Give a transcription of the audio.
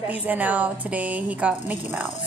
And now today he got Mickey Mouse.